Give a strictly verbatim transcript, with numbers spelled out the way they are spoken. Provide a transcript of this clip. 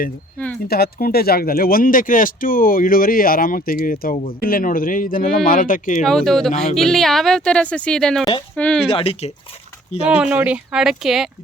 ಇಂಥ ಹತ್ತು ಕುಂಟೆ ಜಾಗದಲ್ಲಿ ಒಂದ್ ಎಕರೆ ಅಷ್ಟು ಇಳುವರಿ ಆರಾಮಾಗಿ ತೆಗಿತಾ ಹೋಗ್ಬೋದು. ಇಲ್ಲೇ ನೋಡಿದ್ರಿ, ಇದನ್ನೆಲ್ಲ ಮಾರಾಟಕ್ಕೆ ಇಡ್ಬೋದು. ಹೌದೌದು. ನಾವೇ ಇಲ್ಲಿ ಯಾವ್ಯಾವ ತರ ಸಸಿ ಇದೆ ನೋಡಿ. ಹ್ಮ್ ಇದು ಅಡಿಕೆ, ಇದು. ಹ್ಞೂ, ನೋಡಿ ಅಡಕೆ.